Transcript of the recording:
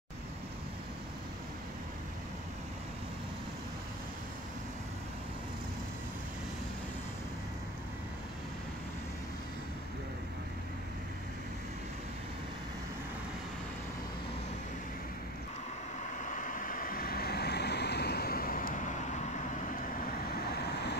(no speech)